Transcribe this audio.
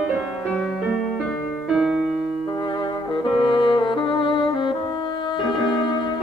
(no speech)